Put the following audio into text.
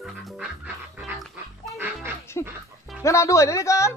Ngana đuổi đấy đi con.